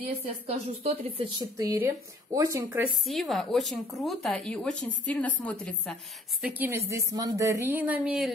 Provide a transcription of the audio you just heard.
Здесь я скажу 134. Очень красиво, очень круто и очень стильно смотрится. С такими здесь мандаринами.